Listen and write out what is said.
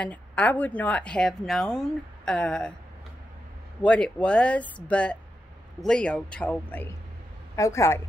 And I would not have known what it was, but Leo told me. Okay.